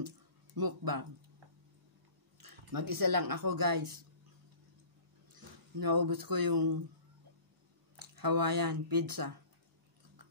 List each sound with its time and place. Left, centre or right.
0.6 s speech: right
2.3 s speech: right
5.8 s speech: right
7.9 s speech: right